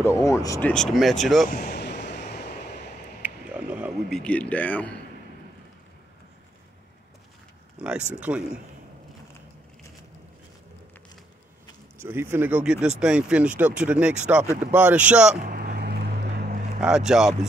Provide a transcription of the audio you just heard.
The orange stitch to match it up. Y'all know how we be getting down. Nice and clean. So he finna go get this thing finished up to the next stop at the body shop. Our job is